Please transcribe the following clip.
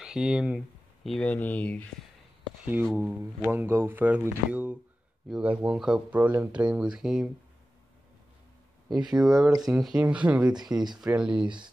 Him, even if he won't go first with you, you guys won't have problem trading with him. If you ever seen him with his friendly.